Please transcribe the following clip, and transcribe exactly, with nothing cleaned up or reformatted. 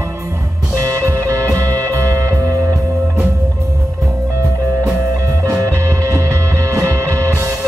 (no speech)